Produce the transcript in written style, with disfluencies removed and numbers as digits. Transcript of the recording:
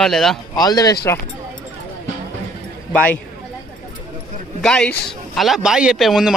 లేదా? All the best రా, bye guys. అలా బాయ్ చెప్పే ముందు.